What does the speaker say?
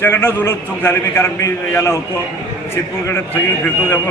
माझ्याकडनंच उलट चूक झाली मी, कारण मी याला होतो, सिद्धपूरकडे सगळी फिरतो, त्यामुळे.